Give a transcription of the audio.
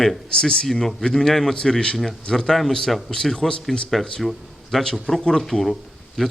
Ми сесійно відміняємо це рішення, звертаємося у сільхозінспекцію, далі в прокуратуру. Для